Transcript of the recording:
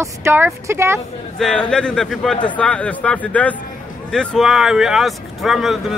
Starve to death? They're letting the people to starve to death. This is why we ask Trump.